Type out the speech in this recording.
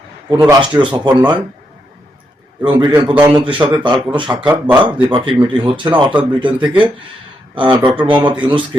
কোনো রাষ্ট্রীয় সফর নয় এবং ব্রিটেন প্রধানমন্ত্রীর সাথে তার কোনো সাক্ষাৎ বা দ্বিপাক্ষিক মিটিং হচ্ছে না। অর্থাৎ ব্রিটেন থেকে ডক্টর মোহাম্মদ ইউনূসকে।